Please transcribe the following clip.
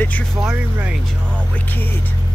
Military firing range. Oh, wicked.